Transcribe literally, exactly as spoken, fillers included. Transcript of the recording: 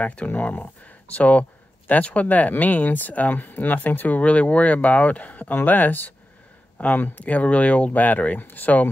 Back to normal. So that's what that means. Um, nothing to really worry about unless um, you have a really old battery. So.